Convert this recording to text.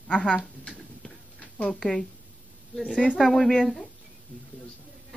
Ajá. Ok. Sí, está muy bien.